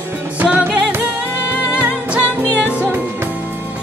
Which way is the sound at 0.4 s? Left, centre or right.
Centre.